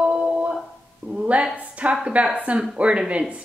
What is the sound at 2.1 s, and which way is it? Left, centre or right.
A woman's voice, right.